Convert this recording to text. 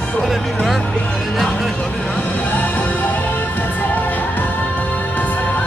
还得绿园，小绿园。